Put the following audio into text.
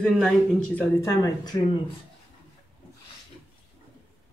Using 9 inches at the time I trim it.